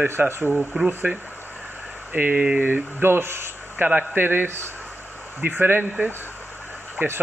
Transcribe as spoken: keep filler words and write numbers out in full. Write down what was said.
A su cruce eh, dos caracteres diferentes que son.